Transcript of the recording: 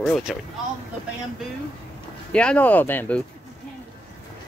Realtor. All the bamboo. Yeah, I know all bamboo.